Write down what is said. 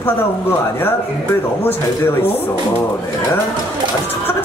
하다 온 거 아니야? 분배 너무 잘 되어 있어. 네. 아주 착한.